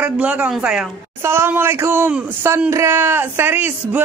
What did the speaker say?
Belakang sayang. Assalamualaikum Sandra Series.